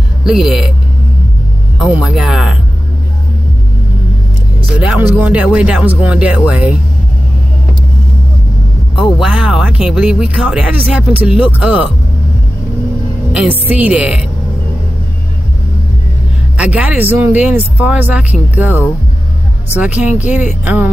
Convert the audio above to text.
Look at that. Oh my God. So that one's going that way, that one's going that way. Oh wow, I can't believe we caught it. I just happened to look up and see that. I got it zoomed in as far as I can go, so I can't get it.